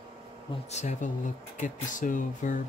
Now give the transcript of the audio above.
Let's have a look at the silver.